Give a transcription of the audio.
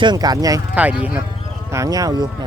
เชิงการใหญ่ถ่ายดีนะครับ หางยาวอยู่นะ